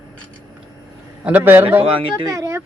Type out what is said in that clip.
എന്റെ പേരെന്താ? വാങ്ങിട്ട്.